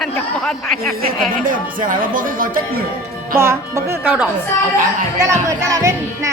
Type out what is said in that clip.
กับบ่ได้ แต่มันเริ่มเสียหายว่าบ่คือเขาจักมือ บ่คือเก่าดอก เอาตามไอ้ แต่ละมือแต่ละเว้นหน้า